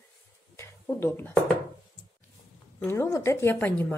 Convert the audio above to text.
Удобно. Ну, вот это я понимаю.